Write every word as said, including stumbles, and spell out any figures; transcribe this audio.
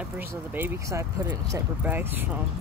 Diapers of the baby, because I put it in separate bags from.